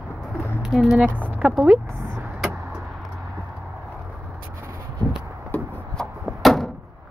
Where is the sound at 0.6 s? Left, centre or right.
Centre.